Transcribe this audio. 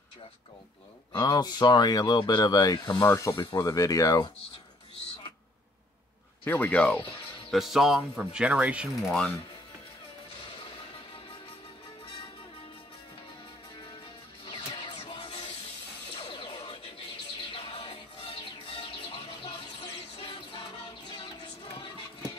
Jeff Goldblum. Oh, sorry, a little bit of a commercial before the video. Here we go. The song from Generation 1.